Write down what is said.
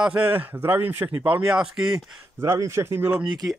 Zdravím všechny palmiářky, zdravím všechny milovníky.